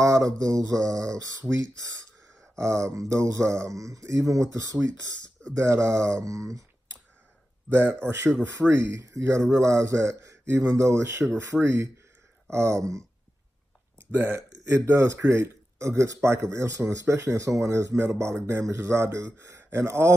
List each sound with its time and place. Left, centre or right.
0.0 s speech: right
8.0 s speech: right
13.9 s speech: right